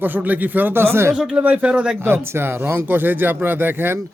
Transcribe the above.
কষ উঠলে কি ফেরত আছে? রং কষ উঠলে ভাই ফেরত একদম। আচ্ছা, রং কষ এই যে আপনারা দেখেন।